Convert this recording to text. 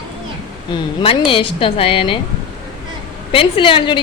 മഞ്ഞ ഇഷ്ടം സയാനെ. പെൻസിൽ കാണിച്ചു.